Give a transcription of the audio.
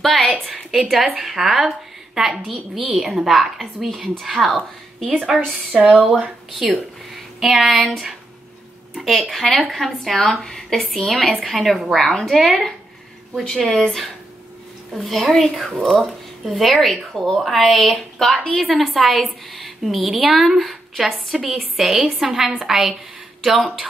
But it does have that deep V in the back, as we can tell. These are so cute. And it kind of comes down, the seam is kind of rounded, which is very cool, very cool. I got these in a size medium just to be safe. Sometimes I don't